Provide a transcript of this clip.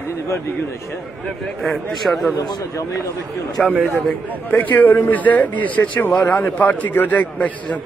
Verdi güneşe. Evet, dışarıda da. Camiyi de bekliyorlar. Camiye de Peki önümüzde bir seçim var. Hani parti gözetmeksizin.